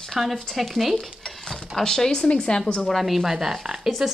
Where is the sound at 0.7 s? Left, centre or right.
Centre.